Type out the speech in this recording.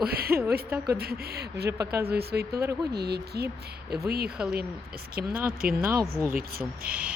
Ось так от вже показую свої пеларгонії, які виїхали з кімнати на вулицю.